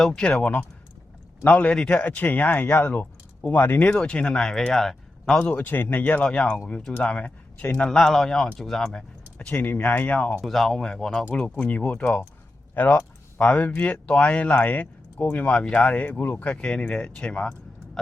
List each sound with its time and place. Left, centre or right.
0.2 s speech: centre
3.9 s speech: centre
5.4 s speech: left
5.6 s speech: left
6.2 s speech: centre
9.5 s speech: left
10.4 s speech: centre
11.5 s speech: left
15.5 s speech: centre